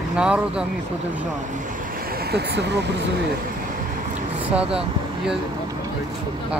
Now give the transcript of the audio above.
Naroda mi podržavamo. A to će se vrlo brzo vidjeti. Za sada je.